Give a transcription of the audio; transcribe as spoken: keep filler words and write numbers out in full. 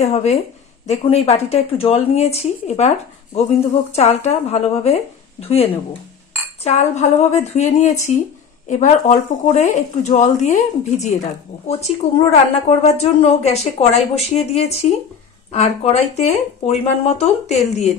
হবে। দেখুন, এই বাটিটা একটু জল নিয়েছি। এবার গোবিন্দভোগ চালটা ভালোভাবে ধুয়ে নেব। চাল ভালোভাবে ধুয়ে নিয়েছি। এবার অল্প করে একটু জল দিয়ে ভিজিয়ে রাখবো। কচি কুমড়ো রান্না করবার জন্য গ্যাসে কড়াই বসিয়ে দিয়েছি, আর কড়াইতে পরিমাণ মতন তেল দিয়ে।